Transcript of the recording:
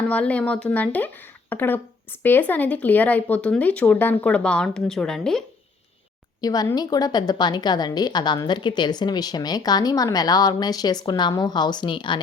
దానివల్ల ఏమవుతుందంటే అక్కడ స్పేస్ అనేది క్లియర్ అయిపోతుంది. చూడ్డానికి కూడా బాగుంటుంది చూడండి. ఇవన్నీ కూడా పెద్ద పని కాదండి, అది అందరికీ తెలిసిన విషయమే. కానీ మనం ఎలా ఆర్గనైజ్ చేసుకున్నాము హౌస్ని.